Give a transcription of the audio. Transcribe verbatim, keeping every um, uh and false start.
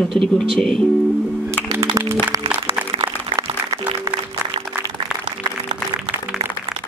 Di Burcei.